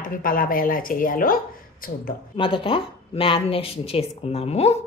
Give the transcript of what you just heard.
Mutton pulao ఎలా చేయాలో చూద్దాం. మొదట మ్యారినేషన్ చేసుకుందాము.